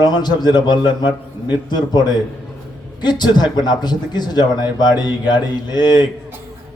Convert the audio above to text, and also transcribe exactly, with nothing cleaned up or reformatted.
রহমান সাহেব যেটা বললেন, মৃত্যুর পরে কিচ্ছু থাকবে না, আপনার সাথে কিছু যাবে না, এই বাড়ি, গাড়ি, লেক।